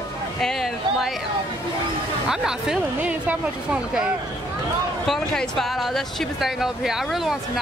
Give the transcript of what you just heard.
And like, I'm not feeling this. How much is funnel cake? Funnel cake's $5. That's the cheapest thing over here. I really want some.